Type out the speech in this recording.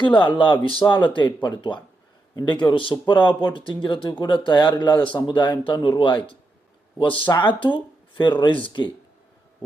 அல்லாஹ் விசாலத்தை ஏற்படுத்துவான். இன்றைக்கு ஒரு சுப்பரா போட்டு திங்கிறதுக்கு கூட தயாரில்லாத சமுதாயம் தான் உருவாக்கி. வஸ்ஸஅத்து ஃபிர் ரிஸ்கி.